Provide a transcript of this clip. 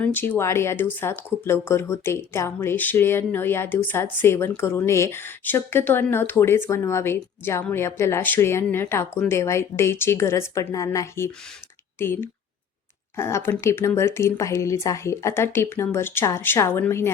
ची वाढ या दिवसात खूप लवकर होते, त्यामुळे शिळे अन्न या दिवसात सेवन करू नये. शक्यतो अन्न थोडेच बनवावे, ज्यामुळे आपल्याला शिळे अन्न टाकून द्यायची गरज पडणार नाही. 3, आपण टीप नंबर 3 पाहिलेलीच आहे. आता टीप नंबर 4, श्रावण महिन्यात.